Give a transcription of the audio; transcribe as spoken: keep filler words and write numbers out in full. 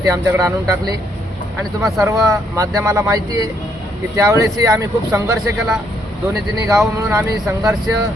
ते आमच्याकडे आणून टाकली आणि तुम्हा सर्व माध्यमाला माहिती आहे की त्यावेळेसही आम्ही खूप संघर्ष केला. दोन्ही तिन्ही गाव मिळून आम्ही संघर्ष.